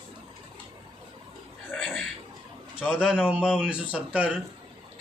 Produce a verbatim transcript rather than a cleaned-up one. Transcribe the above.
चौदह नवंबर उन्नीस सौ सत्तर।